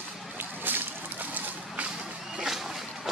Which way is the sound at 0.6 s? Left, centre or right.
Right.